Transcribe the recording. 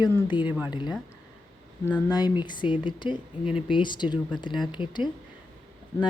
ഒന്നും തീരെ പാടില്ല. നന്നായി മിക്സ് ചെയ്തിട്ട് ഇങ്ങനെ പേസ്റ്റ് രൂപത്തിലാക്കിയിട്ട്.